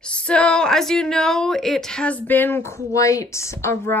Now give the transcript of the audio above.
So as you know, it has been quite a rough